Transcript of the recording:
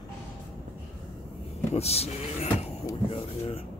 Let's see what we got here.